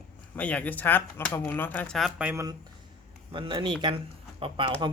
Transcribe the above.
ไม่อยากจะชาร์จนะครับผมเนาะถ้าชาร์จไปมันอันนี้กันเปล่าๆครับ